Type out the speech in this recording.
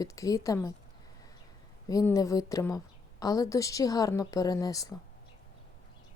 Під квітами він не витримав, але дощі гарно перенесло.